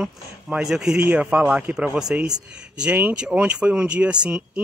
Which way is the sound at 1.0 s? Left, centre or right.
Right.